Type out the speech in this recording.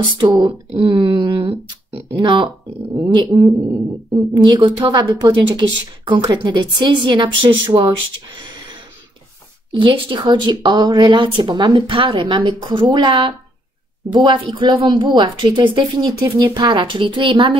Prostu no, nie gotowa, by podjąć jakieś konkretne decyzje na przyszłość. Jeśli chodzi o relacje, bo mamy parę, mamy króla buław i królową buław, czyli to jest definitywnie para, czyli tutaj mamy